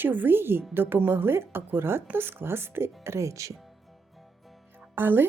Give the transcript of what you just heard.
Що ви їй допомогли акуратно скласти речі. Але